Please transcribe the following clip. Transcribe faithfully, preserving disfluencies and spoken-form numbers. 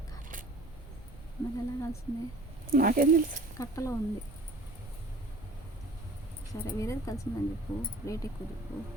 మరి ఎలా కలిసింది? నాకేం తెలుసు. కట్టలో ఉంది. సరే, వేరేది కలిసిందని చెప్పు, రేట్ ఎక్కువ చెప్పు.